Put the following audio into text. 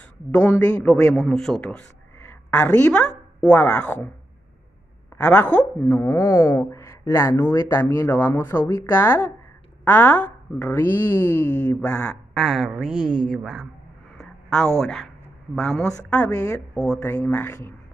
¿Dónde lo vemos nosotros? ¿Arriba o abajo? ¿Abajo? No. La nube también lo vamos a ubicar arriba, arriba. Ahora, vamos a ver otra imagen.